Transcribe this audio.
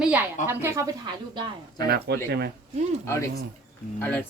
ไม่ใหญ่อะทำแค่เขาไปถ่ายรูปได้อะ อนาคตใช่ไหม อืม เอาเหล็ก อะไร